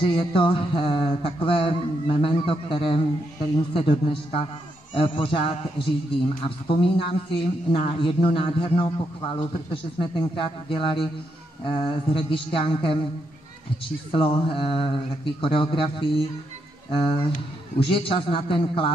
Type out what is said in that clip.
Je to takové memento, kterým se do dneška pořád řídím. A vzpomínám si na jednu nádhernou pochvalu, protože jsme tenkrát udělali s Hradišťánkem číslo takový choreografii Už je čas na ten klad.